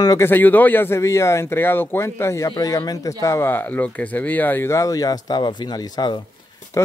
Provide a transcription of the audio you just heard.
Lo que se ayudó ya se había entregado cuentas y ya prácticamente estaba, lo que se había ayudado ya estaba finalizado.